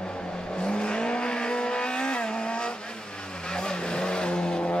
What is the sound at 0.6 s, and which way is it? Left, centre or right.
Vehicle, left.